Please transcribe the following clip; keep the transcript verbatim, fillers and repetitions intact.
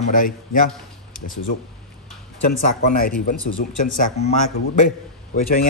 Ở đây nhá, để sử dụng. Chân sạc con này thì vẫn sử dụng chân sạc micro u ét bê với cho anh em.